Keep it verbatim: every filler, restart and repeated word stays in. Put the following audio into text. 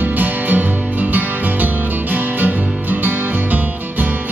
(no speech)